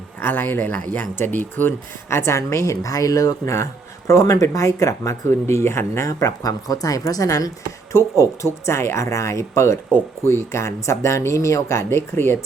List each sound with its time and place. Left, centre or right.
0.2 s speech: left
2.0 s a woman's voice: left
6.1 s speech: left
7.9 s a woman's voice: left
8.6 s speech: left
9.0 s a woman's voice: left